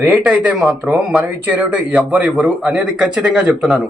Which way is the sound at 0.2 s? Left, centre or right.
Centre.